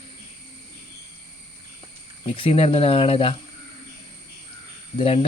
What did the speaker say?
Mix ചെയ്യുന്നതാണ് ഇതാ. ഇത് രണ്ട്.